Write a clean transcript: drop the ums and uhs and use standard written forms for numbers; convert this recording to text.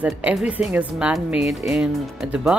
That everything is man-made in Dubai.